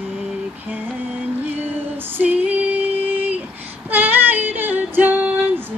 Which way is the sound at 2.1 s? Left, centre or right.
Right.